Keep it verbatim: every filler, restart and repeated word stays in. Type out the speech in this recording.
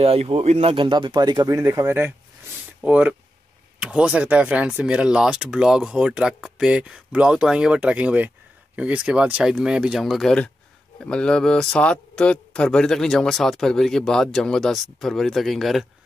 आई हो, इतना गंदा व्यापारी कभी नहीं देखा मैंने। और हो सकता है फ्रेंड्स मेरा लास्ट ब्लॉग हो ट्रक पे, ब्लॉग तो आएंगे वो ट्रकिंग पे, क्योंकि इसके बाद शायद मैं अभी जाऊंगा घर, मतलब सात फरवरी तक नहीं जाऊंगा, सात फरवरी के बाद जाऊंगा, दस फरवरी तक कहीं घर।